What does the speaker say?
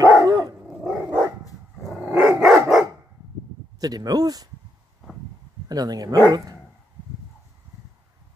Did it move? I don't think it moved.